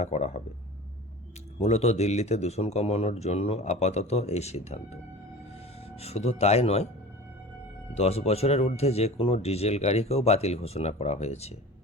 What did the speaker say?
করা হবে। মূলত দিল্লিতে দূষণ কমানোর জন্য আপাতত এই সিদ্ধান্ত। শুধু তাই নয়, 10 বছরের ঊর্ধ্বে যে কোনো ডিজেল গাড়িকেও বাতিল ঘোষণা করা হয়েছে।